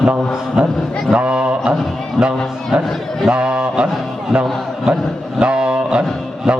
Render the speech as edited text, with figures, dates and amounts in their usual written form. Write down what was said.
আল্লাহ আল্লাহ আল্লাহ আল্লাহ আল্লাহ।